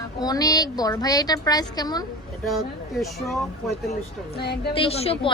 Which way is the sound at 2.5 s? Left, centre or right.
Centre.